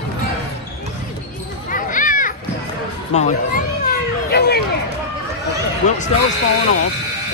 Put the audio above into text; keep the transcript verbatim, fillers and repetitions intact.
Molly. Well, Stella's falling off.